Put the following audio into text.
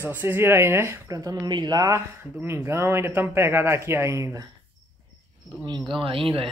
Vocês viram aí, né? Plantando milho lá, domingão, ainda estamos pegados aqui ainda. Domingão ainda, é.